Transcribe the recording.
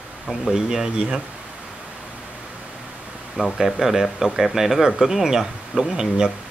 Không bị gì hết. Đầu kẹp rất là đẹp, đầu kẹp này nó rất là cứng luôn nha, đúng hàng Nhật.